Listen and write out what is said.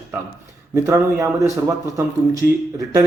शकता. मित्रांनो, यामध्ये सर्वात प्रथम तुमची रिटन.